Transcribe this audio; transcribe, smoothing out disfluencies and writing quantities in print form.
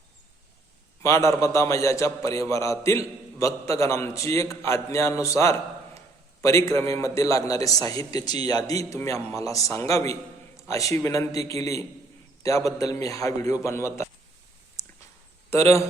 मा नर्मदा मैयाच्या परिवारातील भक्तगणांची एक आज्ञानुसार परिक्रमेमध्ये लागणारे साहित्याची यादी तुम्ही आम्हाला सांगावी अशी विनंती केली, त्याबद्दल मी हा व्हिडिओ बनवत आहे. तर.